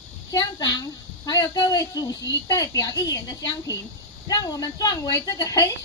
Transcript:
乡长，还有各位主席代表议员的相挺，让我们壮围这个很。